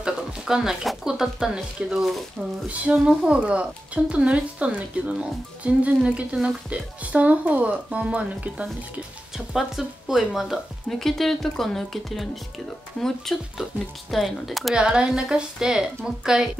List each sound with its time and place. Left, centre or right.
0.0 s speech: centre
7.0 s speech: centre
9.5 s speech: centre
14.8 s speech: centre